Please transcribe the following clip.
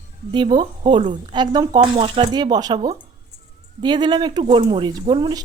দিব হলুদ, একদম কম মশলা দিয়ে বসাবো। দিয়ে দিলাম একটু গোলমরিচ। গোলমরিচ।